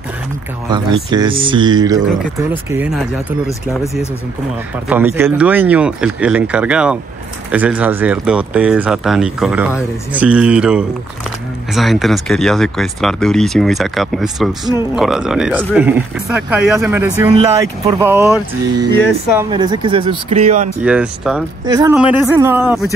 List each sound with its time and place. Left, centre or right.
1.1 s speech: centre
4.8 s speech: centre
19.3 s speech: centre
20.8 s speech: centre